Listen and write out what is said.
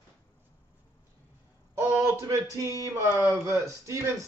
Ultimate Team of Steven.